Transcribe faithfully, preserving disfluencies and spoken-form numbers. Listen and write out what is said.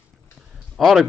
Autograph.